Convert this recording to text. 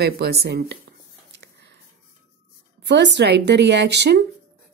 5%. First write the reaction.